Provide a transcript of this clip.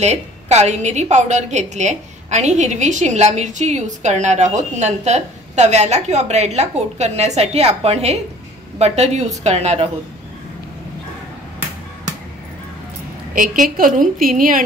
काळी मिरी पावडर घेतली आहे आणि हिरवी शिमला मिरची यूज करणार आहोत. नंतर तव्याला किंवा ब्रेडला कोट करण्यासाठी आपण हे बटर यूज करणार आहोत. एक एक करून तिन्ही.